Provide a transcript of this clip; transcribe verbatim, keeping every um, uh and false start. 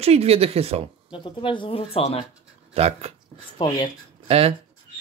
Czyli dwie dychy są. No to ty masz zwrócone. Tak. Swoje. E.